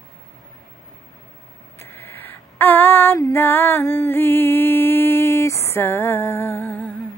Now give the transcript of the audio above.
I'm not Lisa.